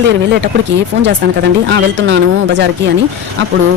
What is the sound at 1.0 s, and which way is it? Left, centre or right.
Speech, centre.